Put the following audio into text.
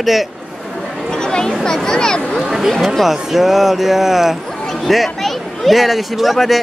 Dek? Lagi main puzzle ya, Bu? Oh, puzzle dia. Dek, Dek lagi sibuk apa, Dek?